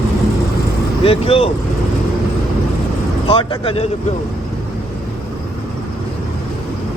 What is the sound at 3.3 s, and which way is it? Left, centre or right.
Speech, centre.